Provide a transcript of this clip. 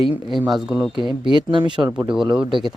এই মাছগুলোকে ভিয়েতনামি সরপুঁটি বলেও ডেকে।